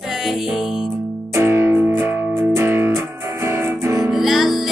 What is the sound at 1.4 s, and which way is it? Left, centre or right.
Music, right.